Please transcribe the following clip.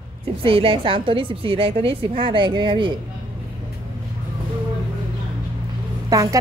14 แรง3ตัวนี้14 แรงตัวนี้15 แรงใช่ไหมคะพี่ ต่างกัน